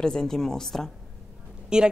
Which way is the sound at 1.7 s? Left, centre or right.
Centre.